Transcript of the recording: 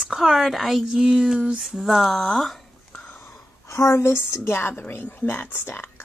Card, I use the Harvest Gathering MattStack.